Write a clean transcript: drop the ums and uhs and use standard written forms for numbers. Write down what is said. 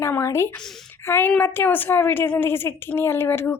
ಮಾಡಿ. ಆ್ಯಂಡ್ ಮತ್ತೆ ಹೊಸ ವೀಡಿಯೋದೊಂದಿಗೆ ಸಿಗ್ತೀನಿ. ಅಲ್ಲಿವರೆಗೂ.